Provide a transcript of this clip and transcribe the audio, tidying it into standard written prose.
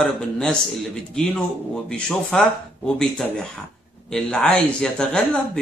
الناس اللي بتجيله وبيشوفها وبيتابعها. اللي عايز يتغلب.